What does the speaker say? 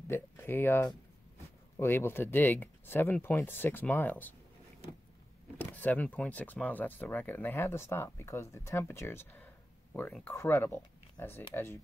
They were able to dig 7.6 miles. 7.6 miles, that's the record. And they had to stop because the temperatures were incredible. As you